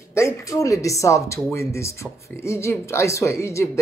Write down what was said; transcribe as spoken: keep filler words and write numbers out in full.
They truly deserve to win this trophy. Egypt, I swear, Egypt.